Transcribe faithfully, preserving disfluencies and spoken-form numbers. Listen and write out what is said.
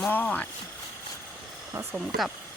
มอด ผสมกับ